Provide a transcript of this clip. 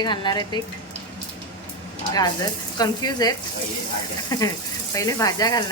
घालणार आहे ते गाजर. कन्फ्यूज आहेत. पहिले भाज्या घालणार.